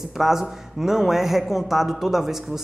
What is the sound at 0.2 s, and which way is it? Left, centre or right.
Speech, centre.